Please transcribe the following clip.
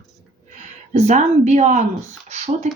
Замбіанус. Що таке?